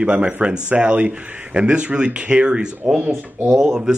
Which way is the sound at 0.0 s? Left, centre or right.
Right.